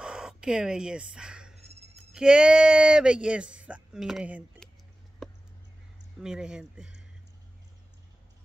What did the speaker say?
Qué belleza. Qué belleza. Mire, gente. Mire, gente.